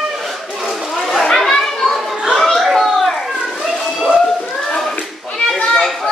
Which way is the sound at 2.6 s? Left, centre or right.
Centre.